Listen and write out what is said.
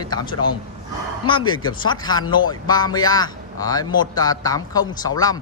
8 triệu đồng. Mang biển kiểm soát Hà Nội 30A 18065.